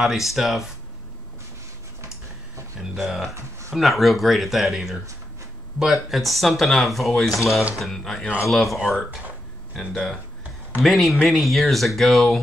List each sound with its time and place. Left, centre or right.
0.0 s speech: centre
2.8 s speech: centre
7.2 s speech: left
7.7 s speech: centre